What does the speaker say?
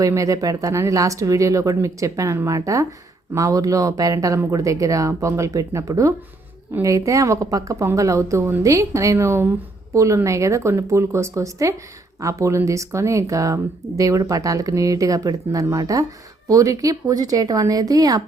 పొయ్యి మీదే పెడతానని లాస్ట్ వీడియోలో కూడా మీకు చెప్పాను అనమాట. మా ఊర్లో పేరంటాలమ్మ గుడి దగ్గర పొంగల్ పెట్టినప్పుడు అయితే ఒక పక్క పొంగల్ అవుతూ ఉంది. నేను పూలు ఉన్నాయి కదా, కొన్ని పూలు కోసుకొస్తే ఆ పూలను తీసుకొని ఇంకా దేవుడి పటాలకి నీట్గా పెడుతుందనమాట. పూరికి పూజ చేయటం అనేది ఆ